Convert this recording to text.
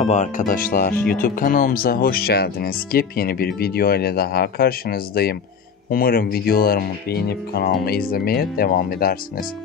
Merhaba arkadaşlar, YouTube kanalımıza hoş geldiniz. Yepyeni bir video ile daha karşınızdayım. Umarım videolarımı beğenip kanalımı izlemeye devam edersiniz.